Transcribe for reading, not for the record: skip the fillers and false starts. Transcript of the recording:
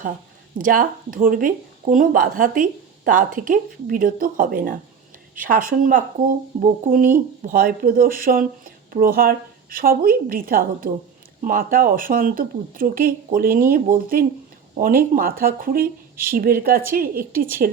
যা ধরবে কোনো বাধাতেই তা থেকে বিরত হবে না। শাসনবাক্য, বকুনি, ভয় প্রদর্শন, প্রহার সবই বৃথা হতো। মাতা অশান্ত পুত্রকে কোলে নিয়ে বলতেন, অনেক মাথা খুঁড়ে শিবের কাছে একটি ছেলে।